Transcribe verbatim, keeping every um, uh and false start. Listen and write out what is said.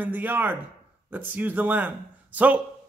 In the yard. Let's use the lamb. So.